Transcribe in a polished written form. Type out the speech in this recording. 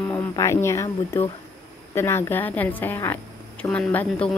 Mompanya butuh tenaga dan saya cuman bantu.